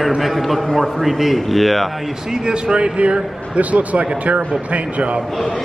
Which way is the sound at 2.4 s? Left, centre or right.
Right.